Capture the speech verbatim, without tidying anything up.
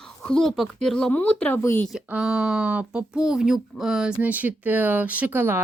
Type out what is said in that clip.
Хлопок перламутровий, а, поповню, а, значить, е, шоколад.